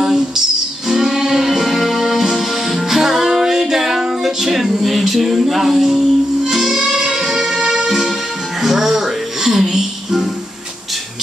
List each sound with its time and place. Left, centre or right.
0.8 s music: centre